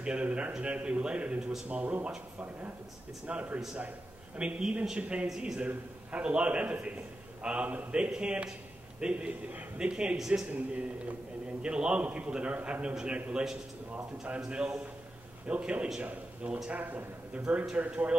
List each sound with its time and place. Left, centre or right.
0.0 s a man's voice: right
3.3 s a man's voice: right
10.5 s a man's voice: right
16.7 s a man's voice: right
17.3 s a man's voice: right